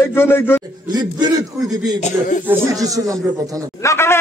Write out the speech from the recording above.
Ekjon ekjon liberate kuri dibi bole Prabhu Jisu naam te prarthana. Nagaland.